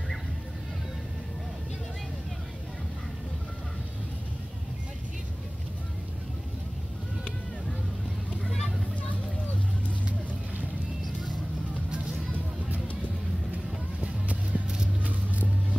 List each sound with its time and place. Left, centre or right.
14.0 s music: right